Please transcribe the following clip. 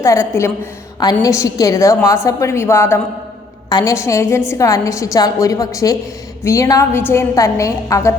തരത്തിലും അന്വേഷിക്കരുത്. മാസപ്പടി വിവാദം അന്വേഷണ ഏജൻസികൾ അന്വേഷിച്ചാൽ ഒരുപക്ഷെ വീണ വിജയൻ തന്നെ.